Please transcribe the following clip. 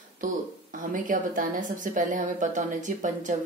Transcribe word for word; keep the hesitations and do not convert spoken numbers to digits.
तो हमें क्या बताना है, सबसे पहले हमें पता होना चाहिए पंचम।